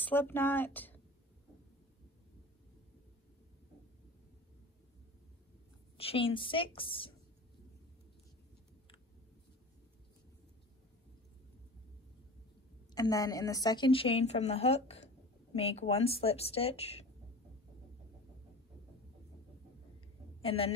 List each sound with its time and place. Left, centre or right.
0.0 s speech: centre
5.9 s a woman's voice: left
12.9 s a woman's voice: centre
20.4 s a woman's voice: left